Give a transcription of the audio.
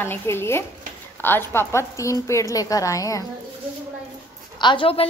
आने के लिए आज पापा 3 पेड़ लेकर आए हैं। आ जाओ पहले।